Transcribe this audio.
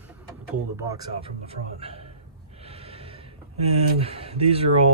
Pull the box out from the front. And these are all